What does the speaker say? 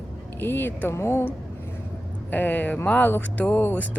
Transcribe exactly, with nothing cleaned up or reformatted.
І тому е, мало хто.